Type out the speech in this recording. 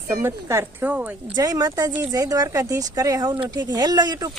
ચમત્કાર થયો હોય. જય માતાજી, જય દ્વારકાધીશ, કરે હવનું ઠીક. Hello YouTube.